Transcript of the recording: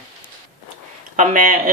अब मैं